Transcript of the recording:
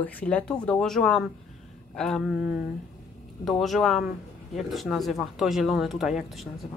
Filetów dołożyłam, jak to się nazywa? To zielone tutaj, jak to się nazywa?